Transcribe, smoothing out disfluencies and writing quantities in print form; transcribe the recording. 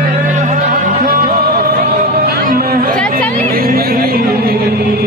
चल चल।